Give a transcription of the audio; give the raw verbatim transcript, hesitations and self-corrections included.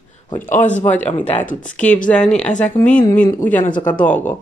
Hogy az vagy, amit el tudsz képzelni, ezek mind-mind ugyanazok a dolgok.